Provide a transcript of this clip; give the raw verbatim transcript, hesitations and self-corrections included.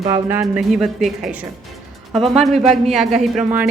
સંભાવના નહીવત દેખાય છે. હવામાન વિભાગની આગાહી પ્રમાણે.